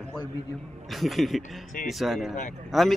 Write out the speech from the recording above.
This one.